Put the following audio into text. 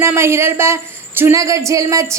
હિરલબા જૂનાગઢ જેલમાં.